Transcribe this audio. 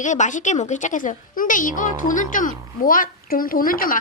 되게 맛있게 먹기 시작했어요. 근데 이거 돈은 좀.